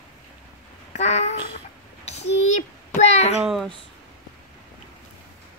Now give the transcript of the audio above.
Ka. Kiba. Terus.